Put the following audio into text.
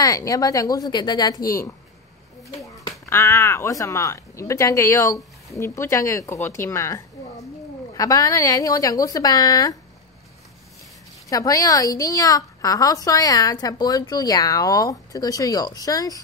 哎，你要不要讲故事给大家听？我不要。啊？为什么？你不讲给狗狗听吗？我不。好吧，那你来听我讲故事吧。小朋友一定要好好刷牙，才不会蛀牙哦。这个是有声书。